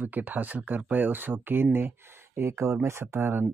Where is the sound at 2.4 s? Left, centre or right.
Right.